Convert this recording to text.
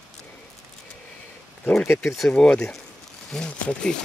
Только перцеводы. Ну, смотрите.